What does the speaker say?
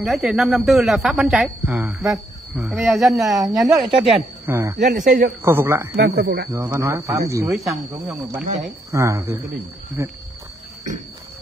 Đấy thì năm 54 là Pháp bắn cháy. Vâng. Bây giờ dân là nhà nước lại cho tiền. Dân lại xây dựng. Khôi phục lại. Vâng, khôi phục lại. Rồi văn hóa phải giữ gìn. Tưới xăng xuống xong rồi bắn cháy. Cái đỉnh.